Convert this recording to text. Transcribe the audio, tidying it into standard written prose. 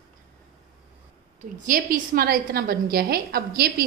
तो ये पीस हमारा इतना बन गया है। अब ये पीस